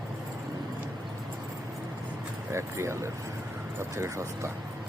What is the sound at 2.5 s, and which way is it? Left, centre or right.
Speech, right.